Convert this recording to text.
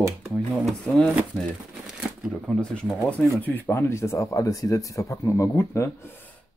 Habe ich noch irgendwas drin? Nee. Gut, dann kann man das hier schon mal rausnehmen. Natürlich behandle ich das auch alles. Hier setzt die Verpackung immer gut, ne?